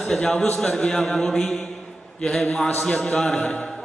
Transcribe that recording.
तजावुज़ कर गया वो भी जो है मासियतकार है।